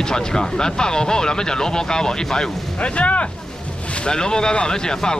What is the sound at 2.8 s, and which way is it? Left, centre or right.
Speech, left.